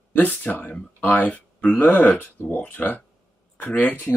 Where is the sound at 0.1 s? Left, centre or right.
Left.